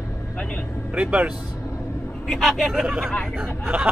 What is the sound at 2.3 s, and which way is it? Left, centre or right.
Speech, centre.